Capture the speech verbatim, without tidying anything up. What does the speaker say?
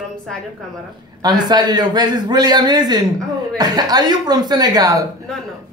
From Sadio Kamara. And Sadio, your face is really amazing. Oh, really? Are you from Senegal? No, no.